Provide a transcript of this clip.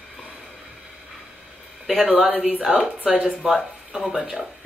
They had a lot of these out, so I just bought a whole bunch out.